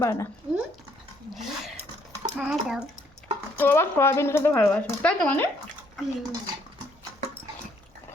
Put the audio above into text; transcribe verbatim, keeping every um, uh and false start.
পারে না। হ্যাঁ, দাও। ও আবার সয়াবিন খেতে ভালোবাসে, তাই তো? মানে।